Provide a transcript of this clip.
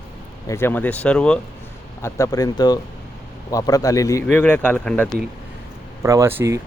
याच्यामध्ये सर्व आत्तापर्यंत वापरात आलेली वेगवेगळ्या कालखंडातील प्रवासी.